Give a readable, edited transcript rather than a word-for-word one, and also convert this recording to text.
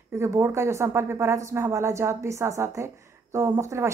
क्योंकि बोर्ड का जो सैम्पल पेपर है तो उसमें हवाला जात भी साथ साथ थे, तो मुख्तलिफ।